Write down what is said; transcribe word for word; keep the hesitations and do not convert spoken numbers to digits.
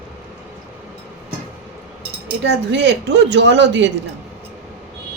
এটা ধুয়ে একটু জলও দিয়ে দিলাম।